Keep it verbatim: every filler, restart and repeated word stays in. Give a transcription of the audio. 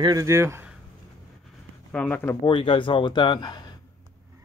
Here to do, but I'm not gonna bore you guys all with that.